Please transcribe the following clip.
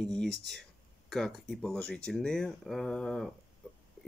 Есть как и положительные.